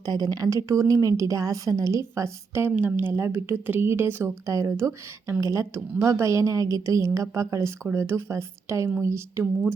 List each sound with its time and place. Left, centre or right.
0.0 s a woman's voice: right
4.4 s a woman's voice: right